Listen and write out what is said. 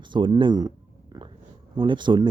01 วงเล็บ 01